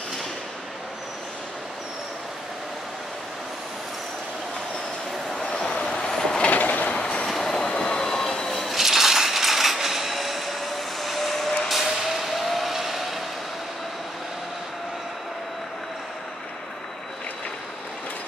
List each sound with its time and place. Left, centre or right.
5.3 s vehicle: centre
6.4 s train: left
7.0 s train: left
7.2 s train: centre
7.6 s train: left
8.0 s train: centre
8.7 s coin: centre
11.0 s vehicle: centre
11.7 s vehicle: centre